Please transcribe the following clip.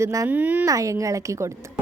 നന്നായി അങ്ങ് ഇളക്കി കൊടുത്തു.